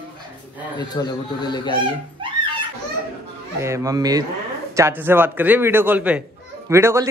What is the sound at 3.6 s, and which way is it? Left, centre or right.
Speech, centre.